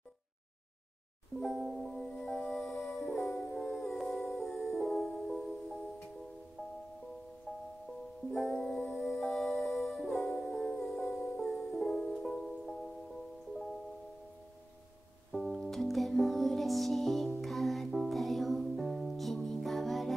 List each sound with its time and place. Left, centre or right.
1.4 s music: centre
7.5 s music: centre
8.3 s music: centre
15.3 s music: centre